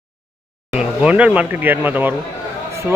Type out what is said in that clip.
Gondal market યાર્ડમાં તમારું.